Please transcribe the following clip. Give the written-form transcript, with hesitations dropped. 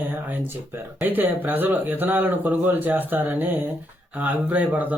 ఆయన చెప్పారు. అయితే ప్రజలు ఇథనాల్ను కొనుగోలు చేస్తారని అభిప్రాయపడుతున్నారు.